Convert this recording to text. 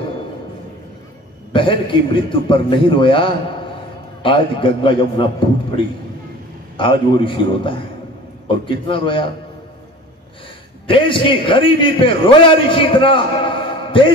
बहन की मृत्यु पर नहीं रोया, आज गंगा यमुना फूट पड़ी, आज वो ऋषि रोता है। और कितना रोया? देश की गरीबी पे रोया ऋषि इतना, देश।